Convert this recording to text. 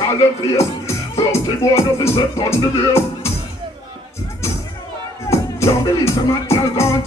All them place. Funky boy, no fi step on the base. Can't believe some man girl gone.